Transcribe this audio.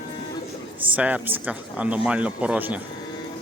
Сербська аномально порожня.